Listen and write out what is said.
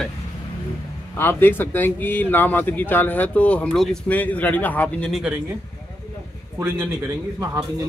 आप देख सकते हैं कि नाम मात्र की चाल है, तो हम लोग इसमें इस गाड़ी में हाफ इंजन नहीं करेंगे, फुल इंजन नहीं करेंगे, इसमें हाफ इंजन।